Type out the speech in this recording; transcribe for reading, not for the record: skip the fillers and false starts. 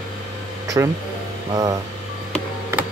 Trim.